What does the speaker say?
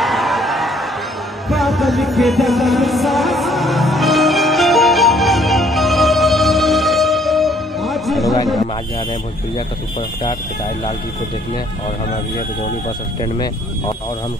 बादल के जैसा। हेलो गाइस, हम आज जा रहे हैं भोजपुरिया का सुपरस्टार खेसारी लाल जी को देखने और हम अभी है बजौनी बस स्टैंड में और हम।